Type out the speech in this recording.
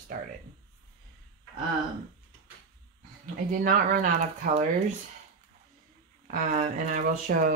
Started. I did not run out of colors, and I will show.